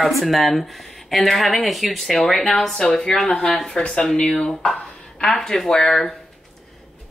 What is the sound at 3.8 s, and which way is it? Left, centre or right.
Speech, left.